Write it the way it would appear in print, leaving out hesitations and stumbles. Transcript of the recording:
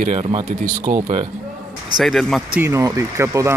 Armati di scope. 6 del mattino di Capodanno.